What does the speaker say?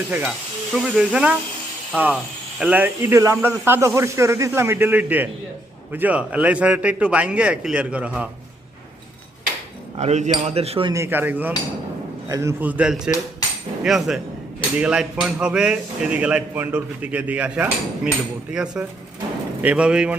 গা সুবিধা হয়েছে না? হ্যাঁ, এলা ইডেল আমরা তো সাদা পরিষ্কার করে দিছিলাম ইডেল ইডে, বুঝছো? এলা এই সাইডটা একটু বাইঙ্গে ক্লিয়ার করো। হ্যাঁ, আর ওই যে আমাদের সৈনিক আরেকজন একজন ফুল দিলছে, ঠিক আছে? এদিকে লাইট পয়েন্ট হবে, এদিকে লাইট পয়েন্ট ওর থেকে এদিকে আসা মিলবো, ঠিক আছে? এভাবেই।